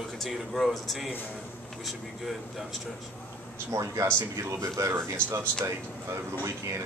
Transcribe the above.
We'll continue to grow as a team, and we should be good down the stretch. Shamar, you guys seem to get a little bit better against Upstate over the weekend.